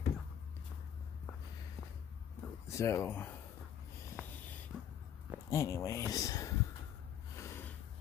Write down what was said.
So, anyways.